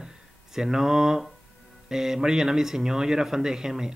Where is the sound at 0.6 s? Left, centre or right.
Centre.